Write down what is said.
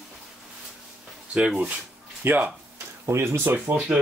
Sehr gut. Ja, und jetzt müsst ihr euch vorstellen,